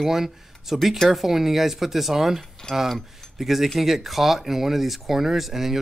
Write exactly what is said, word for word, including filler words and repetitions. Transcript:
One. So be careful when you guys put this on, um, because it can get caught in one of these corners and then you'll